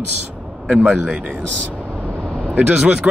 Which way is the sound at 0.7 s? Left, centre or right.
Right.